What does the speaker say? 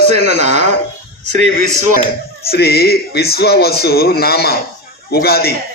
என்னன்னா ஸ்ரீ விஸ்வவசு நாம உகாதி.